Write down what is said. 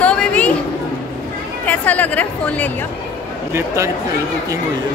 तो बेबी कैसा लग रहा है, फोन ले लिया? लेता कितने बुकिंग हुई है।